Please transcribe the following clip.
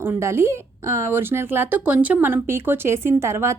ఉండాలి. Original cloth కొంచెం మనం పీకో చేసిన తర్వాత.